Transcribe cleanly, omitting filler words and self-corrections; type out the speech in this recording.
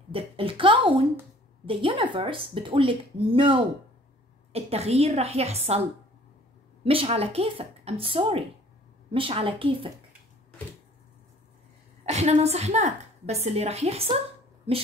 الكون، the universe، بتقول لك no، التغيير رح يحصل، مش على كيفك. I'm sorry، مش على كيفك. إحنا نصحناك، بس اللي رح يحصل. مش.